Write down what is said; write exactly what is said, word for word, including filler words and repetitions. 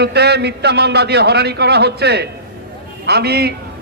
বিরুদ্ধে মিথ্যা মামলা দিয়ে হয়রানি করা হচ্ছে। আমি।